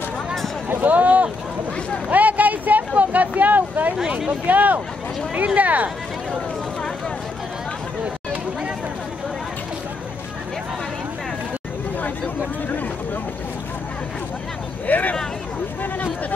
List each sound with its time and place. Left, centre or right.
0.7 s a sound: right
4.0 s speech: centre
4.3 s speech: right
14.9 s vehicle: left